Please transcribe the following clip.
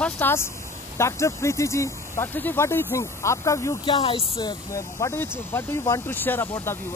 First ask Doctor Preeti ji. Doctor ji, what do you think? आपका view क्या है इस, what do you want to share about the view?